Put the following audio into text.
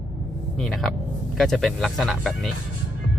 นี่นะครับ ก็จะเป็นลักษณะแบบนี้